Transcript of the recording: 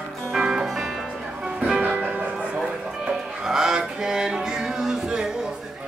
I can use it.